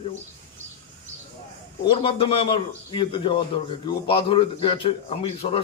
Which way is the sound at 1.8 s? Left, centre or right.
Centre.